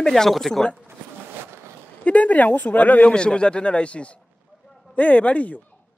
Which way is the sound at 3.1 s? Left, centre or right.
Centre.